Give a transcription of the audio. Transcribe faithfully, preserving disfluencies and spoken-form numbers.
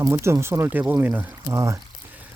한 번쯤 손을 대보면은 아.